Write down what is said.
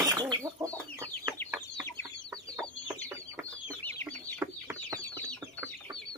(no speech)